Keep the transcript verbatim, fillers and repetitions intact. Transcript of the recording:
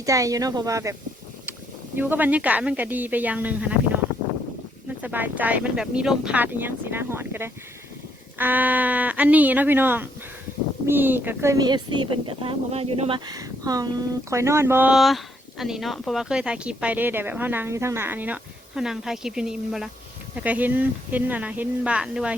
ใจอยู่เนาะเพราะว่าแบบ อยู่กับบรรยากาศมันก็ดีไปอย่างหนึ่งค่ะนะพี่น้อง มันสบายใจมันแบบมีลมพัดอหยังสีหน้าหอนก็ได้ อ่าอันนี้เนาะพี่น้อง มีก็เคยมี FC เพิ่นก็ถามมาว่าอยู่เนาะว่าห้องคอยนอนบ่อันนี้เนาะเพราะว่าเคยถ่ายคลิปไปเด้แต่แบบเฮานางอยู่ทางหน้าอันนี้เนาะเฮานางถ่ายคลิปอยู่นี่แมันบ่ล่ะแล้วก็เห็นเห็นอ่ะนะเห็นบ้านหรือว่า